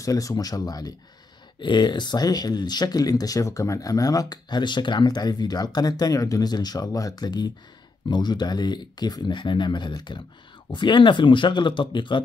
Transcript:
وسلس وما شاء الله عليه. الصحيح الشكل اللي انت شايفه كمان امامك، هذا الشكل عملت عليه فيديو على القناة الثانية، عده نزل ان شاء الله هتلاقيه موجود عليه كيف ان إحنا نعمل هذا الكلام. وفي عندنا في المشغل التطبيقات.